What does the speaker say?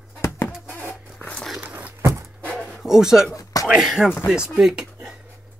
Also, I have this big